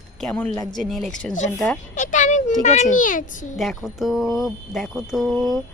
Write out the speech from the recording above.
কেমন লাগছে নেল এক্সটেনশনটা? এটা আমি ঠিক আছে। বানিয়েছি। দেখো তো, দেখো তো।